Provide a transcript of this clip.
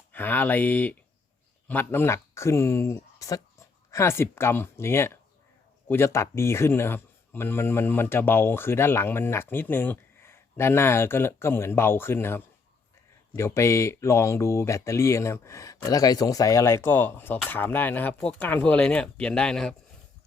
หาอะไร มัดน้ำหนักขึ้นสัก50กรัมอย่างเงี้ย กูจะตัดดีขึ้นนะครับ มันจะเบาคือด้านหลังมันหนักนิดนึง ด้านหน้าก็เหมือนเบาขึ้นนะครับ เดี๋ยวไปลองดูแบตเตอรี่นะครับ แต่ถ้าใครสงสัยอะไรก็สอบถามได้นะครับ พวกก้านพวกอะไรเนี่ยเปลี่ยนได้นะครับ